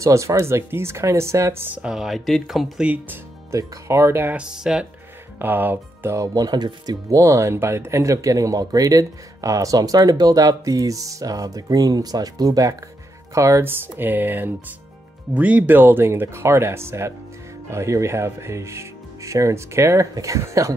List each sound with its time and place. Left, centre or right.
0.0 s speech: right
1.7 s speech: centre
2.0 s speech: centre
2.8 s speech: right
3.5 s speech: right
4.4 s speech: centre
5.4 s speech: right
6.1 s speech: right
7.1 s speech: right
13.6 s speech: right